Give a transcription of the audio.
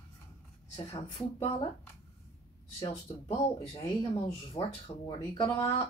Ze gaan voetballen. Zelfs de bal is helemaal zwart geworden. Je kan hem